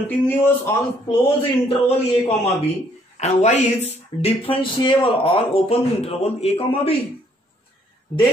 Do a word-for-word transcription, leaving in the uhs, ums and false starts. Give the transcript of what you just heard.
Continuous on closed interval a comma b and y is differentiable on open interval a comma b. Then.